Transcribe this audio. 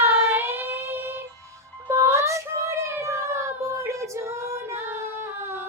বছরের আবর্জনা।